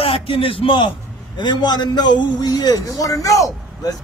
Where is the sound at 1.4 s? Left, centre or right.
Left.